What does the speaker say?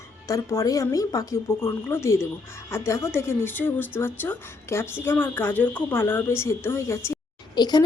তারপরে আমি বাকি উপকরণগুলো দিয়ে দেবো। আর দেখো, দেখে নিশ্চয়ই বুঝতে পারছো ক্যাপসিকাম আর গাজর খুব ভালোভাবে সেদ্ধ হয়ে গেছে। এখানে।